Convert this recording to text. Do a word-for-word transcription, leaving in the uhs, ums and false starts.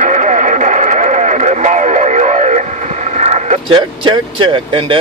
Check, check, check. And